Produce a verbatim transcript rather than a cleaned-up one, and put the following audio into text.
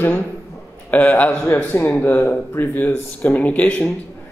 Uh, as we have seen in the previous communications,